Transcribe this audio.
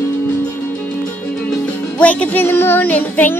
Wake up in the morning, bring.